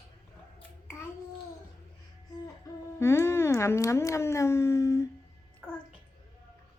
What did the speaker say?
Nam nam nam nam.